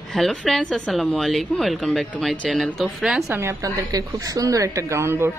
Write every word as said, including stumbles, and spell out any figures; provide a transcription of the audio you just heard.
Hello friends, আসসালামু আলাইকুম, welcome back to my channel. তো ফ্রেন্ডস, আমি আপনাদেরকে খুব সুন্দর একটা গাউন বোরখা।